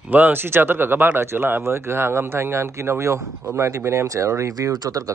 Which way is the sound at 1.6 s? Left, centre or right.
Right.